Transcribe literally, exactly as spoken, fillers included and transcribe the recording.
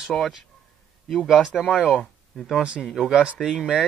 E o gasto é maior. Então assim, eu gastei em média.